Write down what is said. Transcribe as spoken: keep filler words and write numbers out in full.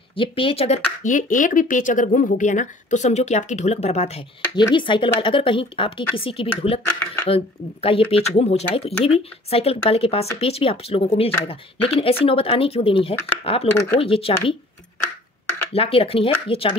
ये पेच अगर, ये एक भी पेच अगर गुम हो गया ना तो समझो कि आपकी ढोलक बर्बाद है। ये भी साइकिल वाले, अगर कहीं आपकी किसी की भी ढोलक का ये पेच गुम हो जाए तो ये भी साइकिल वाले के पास से पेच भी आप लोगों को मिल जाएगा। लेकिन ऐसी नौबत आने क्यों देनी है, आप लोगों को ये चाबी ला के रखनी है। ये चाबी।